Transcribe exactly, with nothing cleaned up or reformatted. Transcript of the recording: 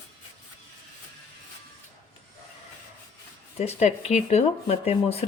Just ಅಕ್ಕಿ ಹಿಟ್ಟು ಮತ್ತು ಮೊಸರು.